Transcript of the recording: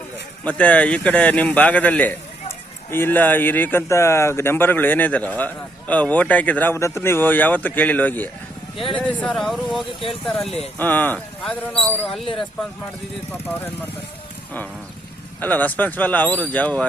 ಮತ್ತೆ ಈ ಕಡೆ ನಿಮ್ಮ ಭಾಗದಲ್ಲಿ ಇಲ್ಲ ಈ ರೀಕಂತ ನಂಬರ್ಗಳು ಏನಿದಾರೋ ಓಟ್ ಹಾಕಿದ್ರ ಅವ್ರ ಹತ್ರ ನೀವು ಯಾವತ್ತೂ ಕೇಳಿಲ್ಲ ಹೋಗಿ? ಕೇಳಿದ್ವಿ ಸರ್, ಅವರು ಹೋಗಿ ಕೇಳ್ತಾರ ಅಲ್ಲಿ. ಆದ್ರೂ ಅವರು ಅಲ್ಲಿ ರೆಸ್ಪಾನ್ಸ್ ಮಾಡ್ದಿದ್ದೀವಿ, ಪಾಪ ಅವ್ರು ಏನ್ ಮಾಡ್ತಾರೆ? ಹಾಂ, ಅಲ್ಲ, ರೆಸ್ಪಾನ್ಸಿಬಲ್ ಅವರು.